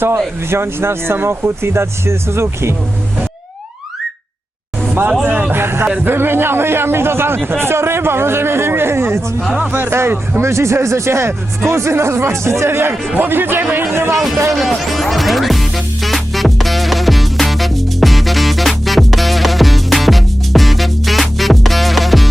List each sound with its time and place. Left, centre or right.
0.5 s speech: right
5.2 s a man's voice: right
10.5 s speech: right
13.1 s a man's voice: right
13.9 s speech: right
14.6 s music: centre